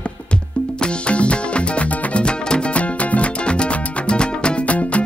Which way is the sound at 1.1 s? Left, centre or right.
Left.